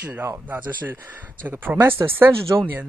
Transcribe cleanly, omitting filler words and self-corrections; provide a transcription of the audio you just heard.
哦。那这是这个 Promaster 30周年。